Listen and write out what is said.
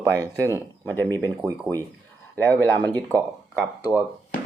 ไป ซึ่งมันจะมีเป็นขุยๆแล้วเวลามันยึดเกาะกับตัว